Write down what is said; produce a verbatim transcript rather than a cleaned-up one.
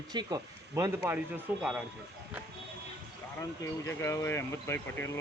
ઐચ્છિક બંધ પાડ્યું છે, શું કારણ છે? કારણ તો એવું છે કે હવે અહેમદભાઈ પટેલ.